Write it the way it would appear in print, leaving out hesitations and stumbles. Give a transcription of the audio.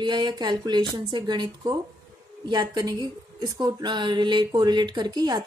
या कैलकुलेशन से गणित को याद करने की, इसको कोरिलेट करके याद।